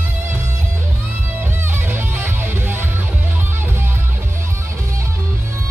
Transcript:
(no speech)